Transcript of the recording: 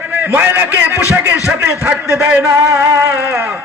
ময়লাকে পোশাকের সাথে থাকতে দেয় না।